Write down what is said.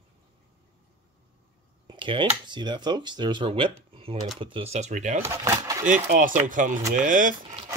Okay, see that, folks? There's her whip. We're going to put the accessory down. It also comes with